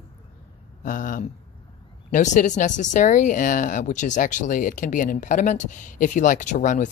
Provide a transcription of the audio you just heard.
No sit is necessary, which is actually, it can be an impediment if you like to run with